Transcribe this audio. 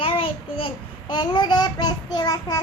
வரவேற்கிறேன். என்னுடைய பெயர் ஸ்ரீவசன்.